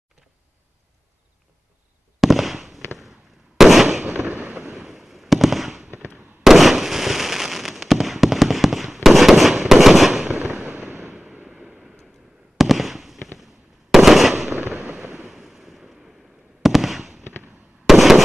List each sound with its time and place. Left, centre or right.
2.1 s fireworks: centre
4.3 s fireworks: right
4.7 s fireworks: centre
10.5 s fireworks: right
11.4 s a sound: centre
12.5 s fireworks: centre
15.2 s waves: centre
16.6 s fireworks: centre